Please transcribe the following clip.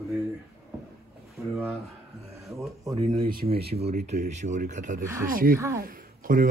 これは織の石目絞りという絞り方ですし、これ。